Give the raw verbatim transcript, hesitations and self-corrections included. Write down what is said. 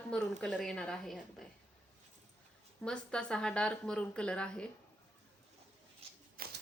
मरून कलर येणार आहे अगदी मस्त असा हा डार्क मरून कलर आहे.